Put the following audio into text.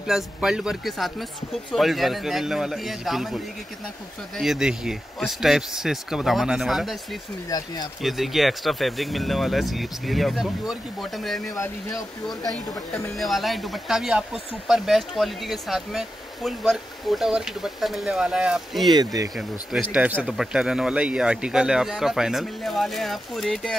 Plus pearl work के साथ में खूबसूरत पर्ल वर्क मिलने वाला है, बिल्कुल। देखिए कितना खूबसूरत है। ये देखिए इस टाइप से इसका दामन आने वाला है। स्लीव्स मिल जाती हैं आपको। ये देखिए एक्स्ट्रा फैब्रिक मिलने वाला है स्लीव्स के लिए आपको। प्योर की बॉटम रहने वाली है और प्योर का ही दुपट्टा मिलने वाला है। दुपट्टा भी आपको super best quality के साथ में फुल वर्क कोटा वर्क दुपट्टा मिलने वाला है आपको। ये देखें दोस्तों इस टाइप से दुपट्टा रहने वाला है। ये आर्टिकल है आपका फाइनल मिलने वाले हैं आपको। रेट है।